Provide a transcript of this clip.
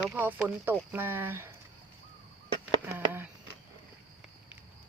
ยวพอฝนตกมา